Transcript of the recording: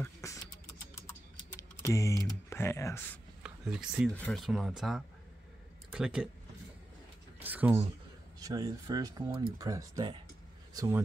Game Pass. As you can see, the first one on top. Click it. It's going to show you the first one. You press that. So once